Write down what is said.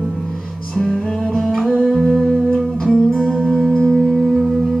사랑들.